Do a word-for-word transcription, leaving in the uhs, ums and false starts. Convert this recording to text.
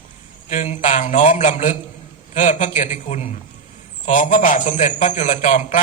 จึงต่างน้อมรำลึกเทิดพระเกียรติคุณ ของพระบาทสมเด็จพระจุลจอมเกล้า